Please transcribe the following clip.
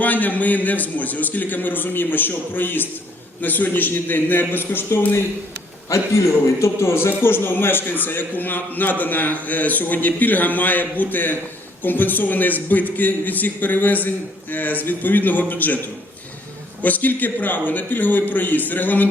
Ми не в змозі, оскільки ми розуміємо, що проїзд на сьогоднішній день не безкоштовний, а пільговий. Тобто за кожного мешканця, яку надана сьогодні пільга, має бути компенсовані збитки від цих перевезень з відповідного бюджету. Оскільки право на пільговий проїзд регламентовано